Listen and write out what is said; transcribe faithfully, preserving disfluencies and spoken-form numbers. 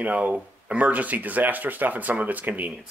You know, emergency disaster stuff, and some of it's convenience.